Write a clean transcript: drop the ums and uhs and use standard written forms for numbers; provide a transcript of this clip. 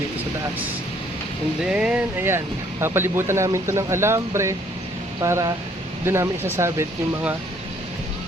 Dito sa taas. And then, ayan, papalibutan namin to ng alambre para doon namin isasabit yung mga